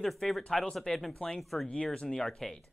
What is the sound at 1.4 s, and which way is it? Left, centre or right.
Speech, centre.